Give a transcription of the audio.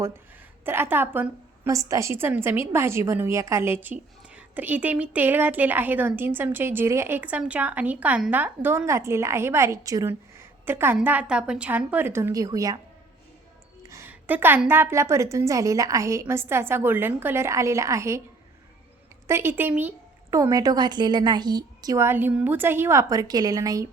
तर आता आपण मस्त अशी चमचमीत भाजी बनवूया कारल्याची. तर इथे मी तेल घातलेलं आहे 2-3 चमचे, जिरे 1 चमचा आणि कांदा 2 घातलेला आहे बारीक चिरून. तर कांदा आता आपण छान परतून घेऊया. तर कांदा आपला परतून झालेला आहे, मस्त असा गोल्डन कलर आलेला आहे. तर इथे मी टोमॅटो घातलेला नाही किंवा लिंबूचाही वापर केलेला नाही.